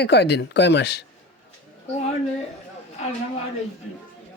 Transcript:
কয়দিন, কয় মাস? ওখানে আসাম আর।